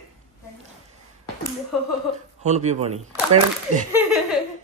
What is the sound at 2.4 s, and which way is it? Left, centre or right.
Speech, centre.